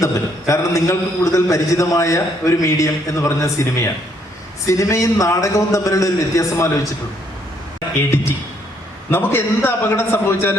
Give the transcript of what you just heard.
തമ്മിൽ, കാരണം നിങ്ങൾക്ക് കൂടുതൽ പരിചിതമായ ഒരു മീഡിയം എന്ന് പറഞ്ഞ സിനിമയാണ്. സിനിമയും നാടകവും തമ്മിലുള്ള ഒരു വ്യത്യാസം ആലോചിച്ചിട്ടുണ്ട്. എഡിറ്റിംഗ്. നമുക്ക് എന്ത് അപകടം സംഭവിച്ചാലും.